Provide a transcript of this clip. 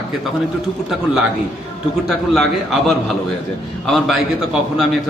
তখন একটু ঠুকুর ঠাকুর লাগে, ঠুকুর ঠাকুর লাগে, আবার ভালো হয়ে যায়। আমার বাইকে তো কখনো আমি একটা